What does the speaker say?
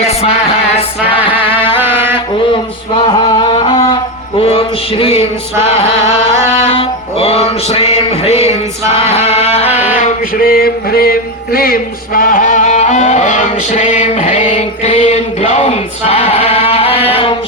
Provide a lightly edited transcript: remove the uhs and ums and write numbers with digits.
స్వాహా స్వాహా. ఓం స్వాహా. ఓం శ్రీం స్వాహా. ఓం శ్రీం హ్రీం స్వాహా. ఓం శ్రీం హ్రీం క్లీం స్వాహా. ఓం శ్రీం హ్రీం క్లీం గ్లౌం స్వాహా. ఓం.